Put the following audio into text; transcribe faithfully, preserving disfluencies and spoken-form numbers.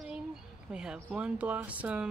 We have one blossom.